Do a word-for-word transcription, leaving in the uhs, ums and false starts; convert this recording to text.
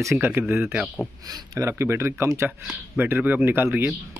करके दे देते हैं आपको। अगर आपकी बैटरी कम चा बैटरी पे आप निकाल रही है।